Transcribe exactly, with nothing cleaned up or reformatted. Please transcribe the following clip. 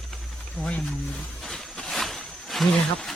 ตัวยัง นี่นะครับ